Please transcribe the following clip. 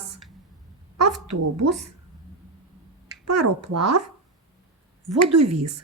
Автобус, пароплав, водовіз.